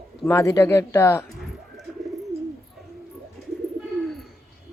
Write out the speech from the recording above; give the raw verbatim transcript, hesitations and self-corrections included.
মাদিটাকে একটা।